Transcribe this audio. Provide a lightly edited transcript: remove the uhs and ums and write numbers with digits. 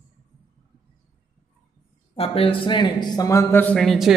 આપેલ શ્રેણી સમાંતર શ્રેણી છે.